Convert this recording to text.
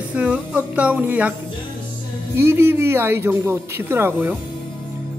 Up down이 약 2dBi 정도 튀더라고요.